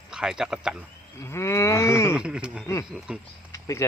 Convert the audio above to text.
ไข่จักจั่น พริก